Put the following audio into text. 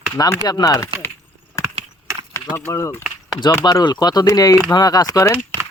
নাম কি আপনার? জব্বারুল। কতদিন এই ইট ভাঙা কাজ করেন?